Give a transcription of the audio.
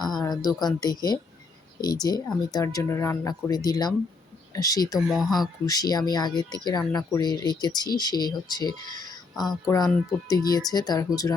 দোকান থেকে। এই যে আমি তার জন্য রান্না করে দিলাম। সে তো মহা খুশি। আমি আগে থেকে রান্না করে রেখেছি। সে হচ্ছে কোরআন পড়তে গিয়েছে, তার হুজুর।